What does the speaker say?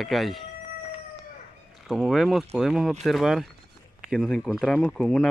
Calle. Como vemos, podemos observar que nos encontramos con una